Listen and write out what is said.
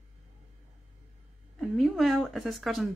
And meanwhile, it has gotten